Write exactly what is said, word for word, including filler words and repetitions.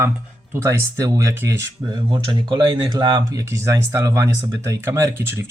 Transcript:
Tutaj z tyłu jakieś e, włączenie kolejnych lamp, jakieś zainstalowanie sobie tej kamerki, czyli.